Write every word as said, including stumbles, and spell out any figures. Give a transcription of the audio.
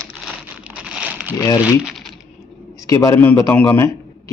ये A R V, इसके बारे में बताऊंगा मैं।